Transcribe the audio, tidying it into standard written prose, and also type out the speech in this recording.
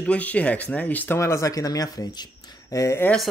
Duas T-Rex, né? Estão elas aqui na minha frente. Essa